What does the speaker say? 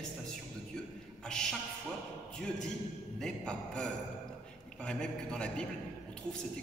De Dieu, à chaque fois, Dieu dit « N'aie pas peur ». Il paraît même que dans la Bible, on trouve cette